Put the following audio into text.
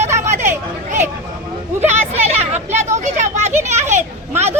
विरोधामध्ये एक उभ्या असलेल्या आपल्या दोघी ज्या वाघिणी आहेत, माधुरी.